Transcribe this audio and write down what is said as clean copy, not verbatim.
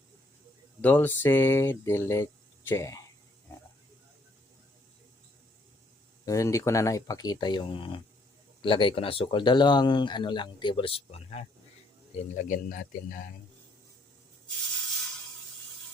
Dulce de leche. So, hindi ko na naipakita yung lagay ko na asukal. Dalawang ano lang tablespoon ha. Then lagyan natin ng